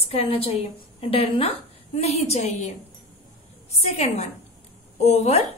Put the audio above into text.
करना चाहिए, डरना नहीं चाहिए। Second one, over.